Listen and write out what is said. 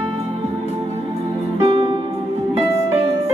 (no speech)